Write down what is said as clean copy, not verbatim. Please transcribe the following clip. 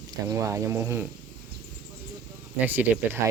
จั่งว่ายังบ่ฮู้ ยังสิได้ไปไถ